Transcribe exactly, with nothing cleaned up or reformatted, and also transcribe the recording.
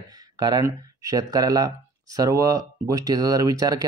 कारण शेतकऱ्याला सर्व गोष्टीचा जर विचार केला.